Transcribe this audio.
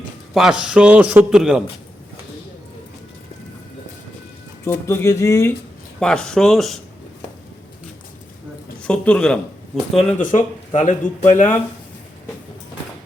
570 গ্রাম, 14 KG 570 গ্রাম। বুঝতে পারলেন দর্শক? তাহলে দুধ পাইলাম।